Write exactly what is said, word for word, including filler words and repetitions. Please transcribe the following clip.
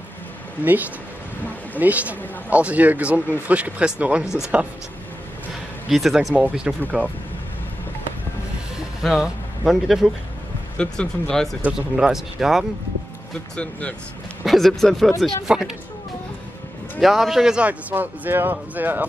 Nicht. Nicht. Außer hier gesunden, frisch gepressten Orangensaft. Geht's jetzt langsam auch Richtung Flughafen. Ja. Wann geht der Flug? siebzehn Uhr fünfunddreißig. siebzehn Uhr fünfunddreißig. Wir haben siebzehn nix. siebzehn Uhr vierzig. Fuck. Ja, habe ich schon gesagt. Es war sehr, sehr